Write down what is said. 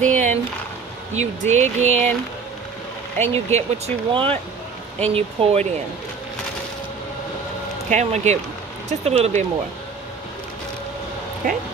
Then you dig in and you get what you want and you pour it in. Okay, I'm going to get just a little bit more. Okay.